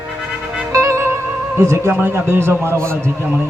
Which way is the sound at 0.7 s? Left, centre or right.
Right.